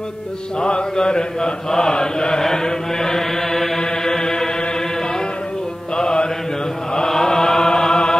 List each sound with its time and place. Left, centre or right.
0.6 s mantra: left
2.4 s chant: centre
5.9 s mantra: left
7.1 s chant: centre